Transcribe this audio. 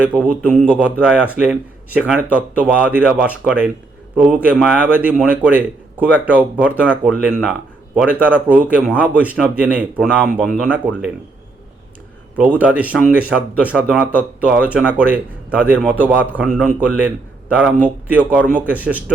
প্রভু তুঙ্গভদ্রায় আসলেন। সেখানে তত্ত্ববাদীরা বাস করেন। প্রভুকে মায়াবাদী মনে করে খুব একটা অভ্যর্থনা করলেন না। পরে তারা প্রভুকে মহাবৈষ্ণব জেনে প্রণাম বন্দনা করলেন। প্রভু তাদের সঙ্গে সাধ্য সাধনা তত্ত্ব আলোচনা করে তাদের মতবাদ খণ্ডন করলেন। তারা মুক্তি ও কর্মকে শ্রেষ্ঠ।